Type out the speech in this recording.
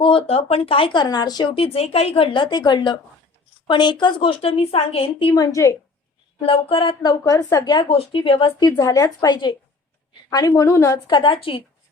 होतं, पण काय करणार, शेवटी जे काही घडलं ते घडलं. पण एकच गोष्ट मी सांगेन, ती म्हणजे लवकरात लवकर सगळ्या गोष्टी व्यवस्थित झाल्याच पाहिजे. आणि म्हणूनच कदाचित.